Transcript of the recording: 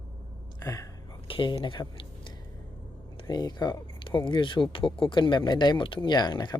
โอเคนะครับ ตัวนี้ก็พวก YouTube พวก Google Map อะไรได้หมดทุกอย่างนะครับ